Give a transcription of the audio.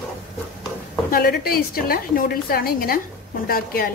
നല്ലൊരു ടേസ്റ്റുള്ള നൂഡിൽസാണ് ഇങ്ങനെ ഉണ്ടാക്കിയാൽ.